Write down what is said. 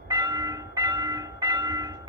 (no speech)